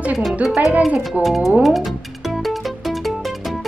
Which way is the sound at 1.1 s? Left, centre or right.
Centre.